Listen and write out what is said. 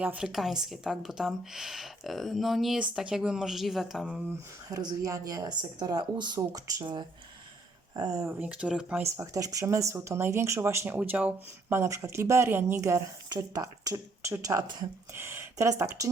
Afrykańskie, tak, bo tam no, nie jest tak jakby możliwe tam rozwijanie sektora usług, czy w niektórych państwach też przemysłu. To największy właśnie udział ma na przykład Liberia, Niger czy Czad. Teraz tak,